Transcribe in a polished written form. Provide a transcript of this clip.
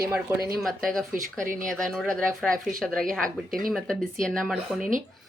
ಮಾಡ್ಕೊಂಡಿನಿ. ಮತ್ತು ಈಗ ಫಿಶ್ ಕರಿನಿ ಅದ ನೋಡ್ರಿ, ಅದ್ರಾಗ ಫ್ರೈ ಫಿಶ್ ಅದ್ರಾಗೆ ಹಾಕ್ಬಿಟ್ಟಿನಿ. ಮತ್ತು ಬಿಸಿ ಅನ್ನ ಮಾಡ್ಕೊಂಡಿನಿ.